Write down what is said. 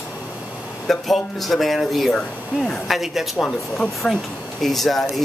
The Pope is the man of the year. Yeah. I think that's wonderful. Pope Frankie. He's